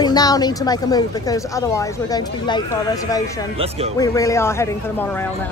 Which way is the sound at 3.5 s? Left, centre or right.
Centre.